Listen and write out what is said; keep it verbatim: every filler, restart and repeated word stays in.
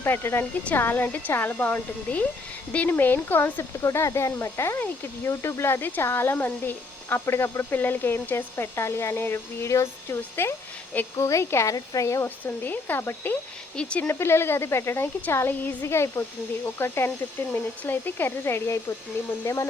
పెట్టడానికి చాలా అంటే చాలా బాగుంటుంది. దీని మెయిన్ కాన్సెప్ట్ కూడా అదే అనమాట. ఇక యూట్యూబ్లో అది చాలామంది అప్పటికప్పుడు పిల్లలకి ఏం చేసి పెట్టాలి అనే వీడియోస్ చూస్తే ఎక్కువగా ఈ క్యారెట్ ఫ్రై వస్తుంది. కాబట్టి ఈ చిన్నపిల్లలకి అది పెట్టడానికి చాలా ఈజీగా అయిపోతుంది. ఒక టెన్ ఫిఫ్టీన్ మినిట్స్లో అయితే కర్రీ రెడీ అయిపోతుంది. ముందే మనం.